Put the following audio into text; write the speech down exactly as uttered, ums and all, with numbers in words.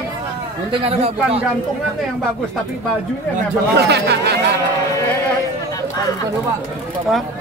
Bukan gantungannya yang bagus, tapi bajunya memang. Hah?